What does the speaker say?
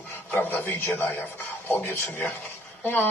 Prawda wyjdzie na jaw. Obiecuję. No.